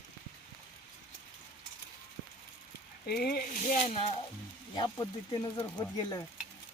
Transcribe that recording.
हे हे आहे ना, ह्या पद्धतीनं जर होत गेलं.